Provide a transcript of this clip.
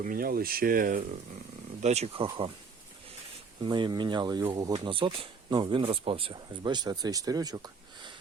Поміняли ще датчик ХХ. Ми міняли його год назад, ну, він розпався. Ось бачите, цей штирьочок.